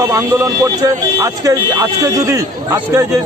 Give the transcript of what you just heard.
আন্দোলন করছে। আজকে যে।